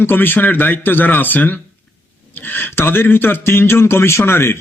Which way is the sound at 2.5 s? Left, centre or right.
Left.